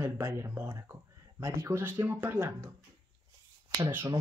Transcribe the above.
Il Bayern Monaco. Ma di cosa stiamo parlando? Adesso non